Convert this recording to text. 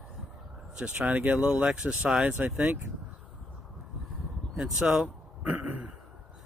Just trying to get a little exercise, I think. And so